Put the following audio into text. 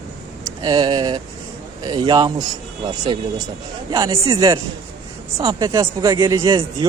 yağmur var sevgili dostlar. Yani sizler St. Petersburg'a geleceğiz diyor.